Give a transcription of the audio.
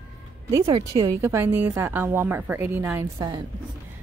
These are two. You can find these at Walmart for 89 cents.